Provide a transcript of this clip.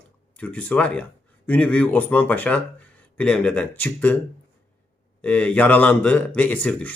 Türküsü var ya. Ünlü Büyük Osman Paşa Plevne'den çıktı, yaralandı ve esir düştü.